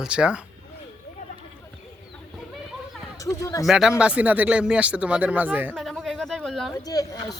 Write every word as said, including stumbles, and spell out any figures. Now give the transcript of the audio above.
আচ্ছা, ম্যাডাম বাসি না থাকলে এমনি আসছে তোমাদের মাঝে। ম্যাডামকে এই কথাই বললাম। যে।